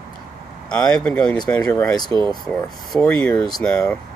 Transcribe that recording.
I've been going to Spanish River High School for 4 years now.